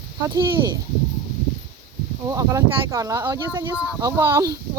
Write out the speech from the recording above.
เข้าที่ โอ้ออกกำลังกายก่อนเหรออ๋อยืดเส้นยืดอ๋อ warm.